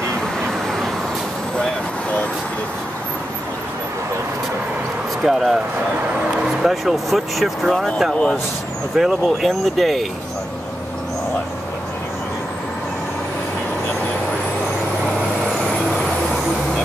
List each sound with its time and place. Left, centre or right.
0.4 s vehicle: centre
5.2 s speech: centre
8.1 s speech: centre
8.9 s speech: centre